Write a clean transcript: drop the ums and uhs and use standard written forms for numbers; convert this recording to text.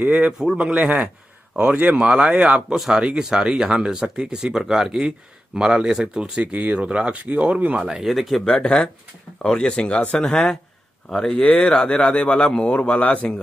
ये फूल बंगले हैं और ये मालाएं आपको सारी की सारी यहाँ मिल सकती है। किसी प्रकार की माला ले सकते, तुलसी की, रुद्राक्ष की और भी मालाएं। ये देखिए बेड है और ये सिंहासन है। अरे ये राधे राधे वाला मोर वाला सिंहासन।